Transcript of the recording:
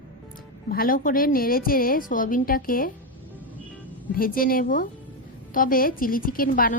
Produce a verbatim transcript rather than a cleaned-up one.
ভালো করে নেড়ে চেড়ে সোয়াবিনটাকে ভেজে নেব। তবে চিলি চিকেন বানানো।